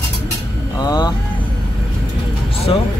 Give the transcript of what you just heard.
So.